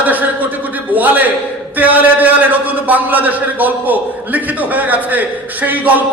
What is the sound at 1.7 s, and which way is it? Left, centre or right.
A man's voice, right.